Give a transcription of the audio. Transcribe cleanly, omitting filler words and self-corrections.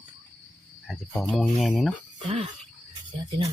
อาจจะพอหมูใหญ่นี่เนาะ จ้า เดี๋ยวสินำ